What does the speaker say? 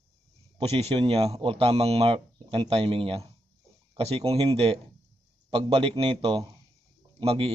position niya o tamang mark ng timing niya. Kasi kung hindi, pagbalik nito, magi